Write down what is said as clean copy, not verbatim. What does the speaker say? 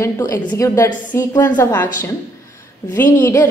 To execute that sequence of action, we need a